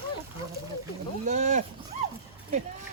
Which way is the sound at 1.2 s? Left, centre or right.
Centre.